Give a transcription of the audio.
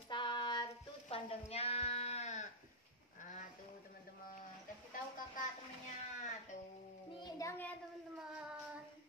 Besar itu bandengnya. Nah, tuh teman-teman, kasih tahu kakak temennya tuh. Nih udang ya teman-teman.